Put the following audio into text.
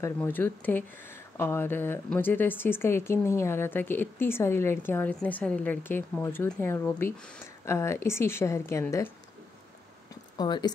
पर मौजूद थे। और मुझे तो इस चीज़ का यकीन नहीं आ रहा था कि इतनी सारी लड़कियां और इतने सारे लड़के मौजूद हैं और वो भी इसी शहर के अंदर। और इस।